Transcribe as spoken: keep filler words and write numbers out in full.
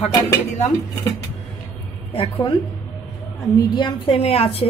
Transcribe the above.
ঢাকা দিয়ে দিলাম। এখন মিডিয়াম ফ্লেমে আছে।